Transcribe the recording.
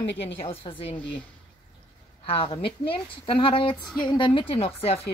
Damit ihr nicht aus Versehen die Haare mitnehmt. Dann hat er jetzt hier in der Mitte noch sehr viel.